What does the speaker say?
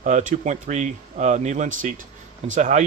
2.3 needle and seat. And so how